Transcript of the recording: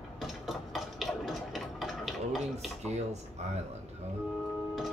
Floating Scales Island, huh?